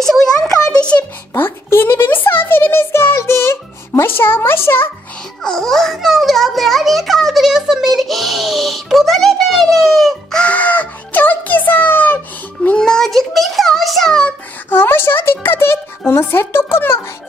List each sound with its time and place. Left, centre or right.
0.0 s a sound: centre
1.3 s a child's voice: left
5.4 s a child's voice: centre
10.4 s a child's voice: centre
12.6 s a child's voice: centre
14.7 s a child's voice: left